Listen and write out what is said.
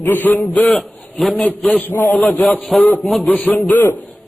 Düşündü. Yemek geç mi olacak, soğuk mu düşündü.